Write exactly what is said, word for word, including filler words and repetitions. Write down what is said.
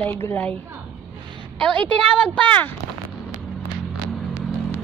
Gulay, gulay. Eh, itinawag pa!